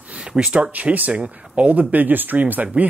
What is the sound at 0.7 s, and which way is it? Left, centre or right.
Speech, right.